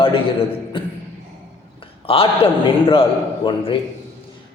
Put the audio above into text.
ஆடுகிறது. ஆட்டம் நின்றால் ஒன்றே.